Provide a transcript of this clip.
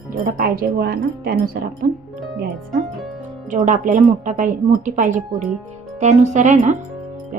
जेवढा पाहिजे गोळा ना त्यानुसार आपण घ्यायचा. जेवढा आपल्याला मोठी पाहिजे पुरी त्यानुसार आहे ना.